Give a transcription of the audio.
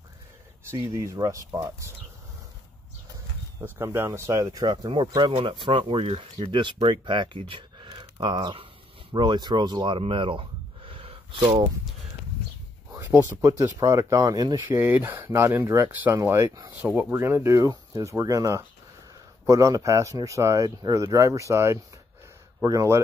See these rust spots. Let's come down the side of the truck. They're more prevalent up front where your disc brake package really throws a lot of metal. So we're supposed to put this product on in the shade, not in direct sunlight. So what we're going to do is we're going to put it on the passenger side or the driver's side. We're going to let it